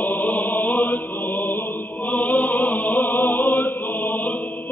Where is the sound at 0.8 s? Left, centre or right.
Left.